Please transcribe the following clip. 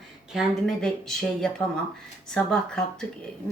Kendime de şey yapamam. Sabah kalktık.